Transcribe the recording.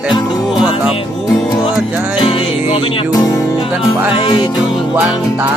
แต่ตัวกับหัวใจ อยู่กันไปจนวันตาย